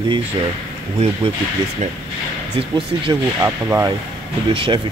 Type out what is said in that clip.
Laser wheel brake replacement. This procedure will apply to the Chevy.